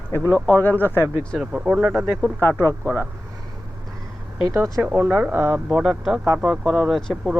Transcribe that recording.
এগুলো অর্গানজা ফ্যাব্রিক্সের উপর। ওড়নাটা দেখুন কাটওয়ার্ক করা। এইটা হচ্ছে ওড়নার বর্ডারটা কাটওয়ার্ক করা রয়েছে পুরো।